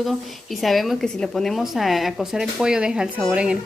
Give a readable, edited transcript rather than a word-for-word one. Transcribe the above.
Y sabemos que si le ponemos a cocer el pollo deja el sabor en el